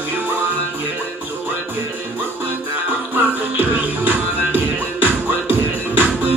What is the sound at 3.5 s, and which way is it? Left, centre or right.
Music, right.